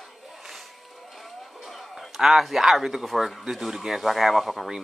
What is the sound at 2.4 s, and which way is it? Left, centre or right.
Speech, centre.